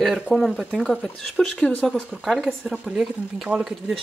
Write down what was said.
Ir kuo man patinka, kad išpurški visokios kur kalkės yra, palieki ten 15-20.